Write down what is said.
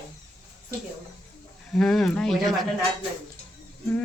શું કહેવું? કોઈના માટે ના જ નહીં.